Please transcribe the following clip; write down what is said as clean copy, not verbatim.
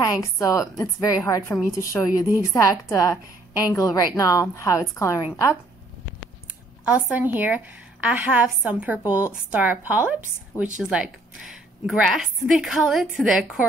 Tank, so it's very hard for me to show you the exact angle right now, how it's coloring up. Also in here, I have some purple star polyps, which is like grass, they call it, the